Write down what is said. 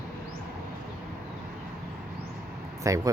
ใส่